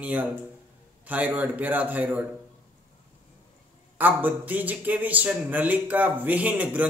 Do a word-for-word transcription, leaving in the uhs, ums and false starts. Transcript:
Thyroid, પેરાથાઇરોઇડ, આ બધી જ કેવી છે? નલિકા વિહીન ગ્રંથિ.